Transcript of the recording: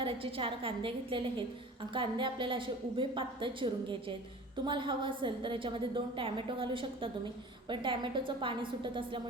आकाराचे 4 कांदे घेतलेले आहेत आणि कांदे आपल्याला असे उभे पातळ चिरून घ्यायचे आहेत. तुम्हाला हवं असेल तर याच्यामध्ये 2 टॅमॅटो घालू शकता तुम्ही, पण टॅमॅटोचं पाणी सुटत असल्यामुळे.